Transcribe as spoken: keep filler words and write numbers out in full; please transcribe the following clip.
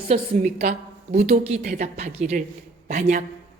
있었습니까? 무독이 대답하기를 만약